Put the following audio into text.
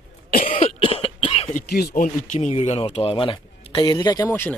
212 ming yurgan, o'rtoqlar. Mana. Qayerdagi aka mashina?